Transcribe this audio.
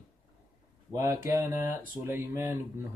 وكان سليمان بن.